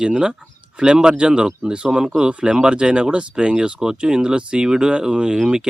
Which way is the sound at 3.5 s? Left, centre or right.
Right.